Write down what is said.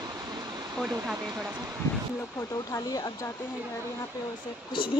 Photo उठाते हैं थोड़ा सा। हम लोग फोटो उठा लिए, अब जाते हैं घर। यहाँ पे वैसे कुछ नहीं।